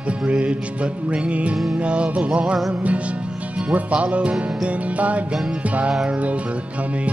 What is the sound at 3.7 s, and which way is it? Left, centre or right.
Music, right.